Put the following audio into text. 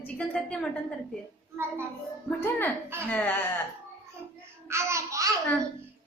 Chicken ತರ್ತೀಯ, mutton ತರ್ತೀಯ? Mutton.